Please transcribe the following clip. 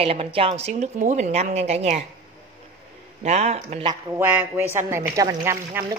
Là mình cho một xíu nước muối mình ngâm nha cả nhà. Đó, mình lặt qua que xanh này mình cho mình ngâm nước.